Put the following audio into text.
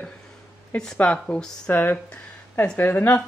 It sparkles, so that's better than nothing.